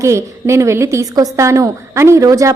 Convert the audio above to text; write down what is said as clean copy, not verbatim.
నేను వెళ్ళి తీసుకొస్తాను అని రోజా.